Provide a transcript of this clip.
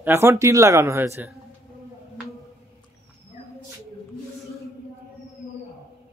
এখন টিন লাগানো হয়েছে।